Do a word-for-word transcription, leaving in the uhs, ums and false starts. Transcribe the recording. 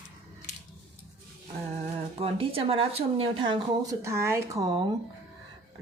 เอ่อก่อนที่จะมารับชมแนวทางโค้งสุดท้ายของ